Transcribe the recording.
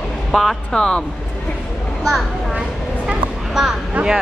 Bottom. Bottom. Yes.